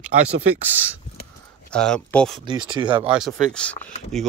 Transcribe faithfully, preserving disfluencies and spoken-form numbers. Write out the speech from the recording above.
ISOFIX. Uh, both these two have ISOFIX. You